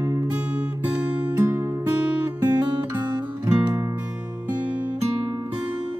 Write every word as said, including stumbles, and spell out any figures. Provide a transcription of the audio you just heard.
(no speech)